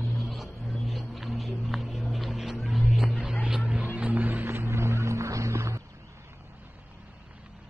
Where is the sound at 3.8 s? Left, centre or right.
Right.